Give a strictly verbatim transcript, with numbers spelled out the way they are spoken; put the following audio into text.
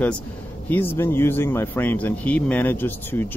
Because he's been using my frames and he manages to